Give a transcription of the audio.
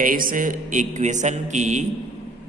इस इक्वेशन की।